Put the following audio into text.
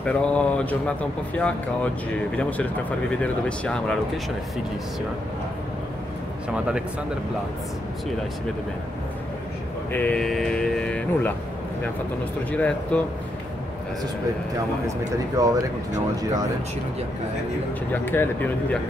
Però giornata un po' fiacca oggi, vediamo se riesco a farvi vedere dove siamo, la location è fighissima. Siamo ad Alexanderplatz, sì dai, si vede bene. E nulla, abbiamo fatto il nostro giretto. Adesso aspettiamo che smetta di piovere, continuiamo a girare. Camioncino DHL. C'è DHL, pieno di DHL.